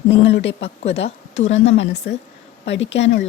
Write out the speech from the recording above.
നിങ്ങളുടെ പക്വത, തുറന്ന മനസ്സ്, പഠിക്കാനുള്ള